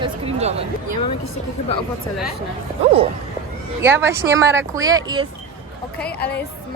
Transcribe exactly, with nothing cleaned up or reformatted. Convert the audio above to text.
To jest cringe'owe. Ja mam jakieś takie chyba owoce leśne. Uuu. Ja właśnie marakuję i jest okej, ale jest.